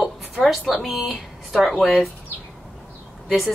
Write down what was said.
First, let me start with, this is